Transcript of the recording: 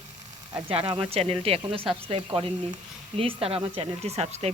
আর যারা আমার চ্যানেলটি এখনও সাবস্ক্রাইব করেননি, প্লিজ তারা আমার চ্যানেলটি সাবস্ক্রাইব।